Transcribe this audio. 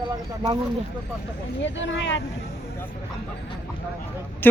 मागून घ्या. हे दोन आहे आधी. ते.